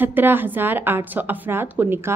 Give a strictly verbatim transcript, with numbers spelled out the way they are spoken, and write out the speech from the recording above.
सत्रह हज़ार आठ सौ अफराद को निकाल।